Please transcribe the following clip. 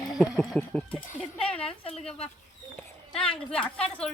என்ன வேணாலும் சொல்லுங்கப்பா. நான் அங்கே அக்காட்ட.